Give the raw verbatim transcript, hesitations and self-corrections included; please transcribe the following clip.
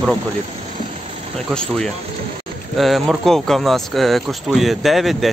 Брокколі коштує. Е, Морковка в нас е, коштує дев'ять.